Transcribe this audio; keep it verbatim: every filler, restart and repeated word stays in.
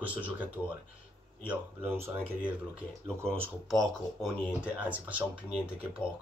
Questo giocatore. Io non so neanche dirvelo che lo conosco poco o niente, anzi facciamo più niente che poco.